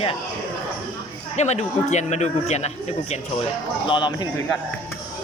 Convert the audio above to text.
เนี่ยมาดูกูเกียนมาดูกูเกียนนะเดี๋ยวกูเกียนโชว์เลย รอมันถึงพื้นก่อน